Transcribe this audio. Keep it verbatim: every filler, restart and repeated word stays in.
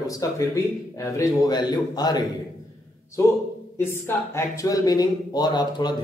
उसका फिर भी एवरेज वो वैल्यू आ रही है। सो, इसका एक्चुअल मीनिंग और आप थोड़ा।